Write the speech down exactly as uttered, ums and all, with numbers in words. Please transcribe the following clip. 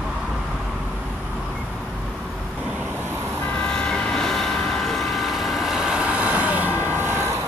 (no speech)